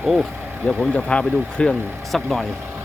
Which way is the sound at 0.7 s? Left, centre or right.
Centre.